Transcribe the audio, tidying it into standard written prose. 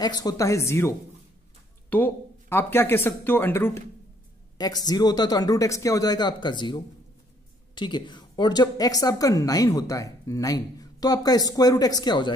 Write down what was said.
x होता है 0 तो आप क्या कह सकते हो, under root x 0 होता है तो under root x क्या हो जाएगा आपका 0, ठीक है। और जब x आपका 9 होता है, 9, तो आपका square root x क्या हो जाएगा?